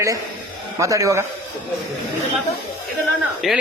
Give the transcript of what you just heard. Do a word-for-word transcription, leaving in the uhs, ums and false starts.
ಹೇಳಿ, ಮಾತಾಡಿ ಇವಾಗ. ಹೇಳಿ.